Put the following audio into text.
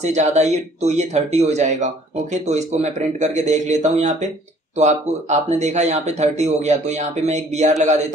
से ज़्यादा ये तो ये 30 हो जाएगा। ओके, तो इसको मैं प्रिंट करके देख लेता हूँ यहाँ पे। तो आपने देखा यहाँ पे 30 हो गया। तो यहाँ पे मैं एक BR लगा देता।